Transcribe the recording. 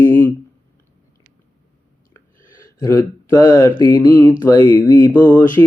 હૃદ્વાર્તિની ત્વયि વિભો.